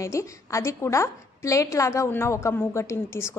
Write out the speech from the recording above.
అది కూడా ప్లేట్ లాగా ఉన్న ఒక మూగటిని తీసుకొని.